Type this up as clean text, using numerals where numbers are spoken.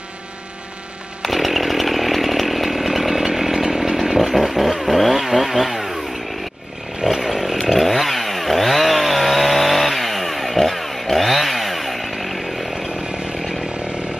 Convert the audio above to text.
(no speech)